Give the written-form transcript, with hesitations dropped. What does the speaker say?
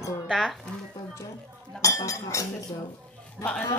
Ta? Ano pa dyan? Nakakaano daw. Paano?